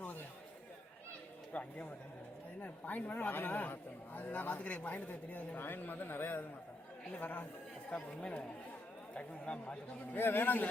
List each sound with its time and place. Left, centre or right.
1.5 s speech: left
5.5 s a man's voice: left
7.1 s speech: left
7.9 s speech: left
10.2 s a man's voice: left